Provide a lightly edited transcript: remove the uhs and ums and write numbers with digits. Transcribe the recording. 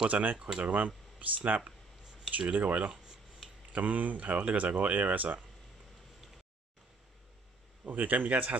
嗰陣咧，佢就咁樣 snap 住呢個位咯。咁係咯，呢個就係嗰個 ALS 啦。OK，咁而家拆。